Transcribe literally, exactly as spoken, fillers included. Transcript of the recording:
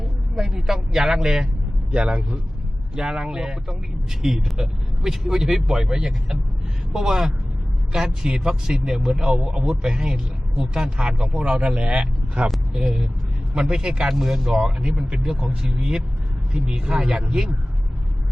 ไม่มีต้องอย่าลังเล อย่าลัง อย่าลังเลคุณต้องรีบฉีดไม่ใช่ว่าจะไม่ปล่อยไว้อย่างนั้น เพราะว่าการฉีดวัคซีนเนี่ยเหมือนเอาอาวุธไปให้ภูมิต้านทานของพวกเรานั่นแหละ ครับ เออ มันไม่ใช่การเมืองหรอก อันนี้มันเป็นเรื่องของชีวิตที่มีค่าอย่างยิ่ง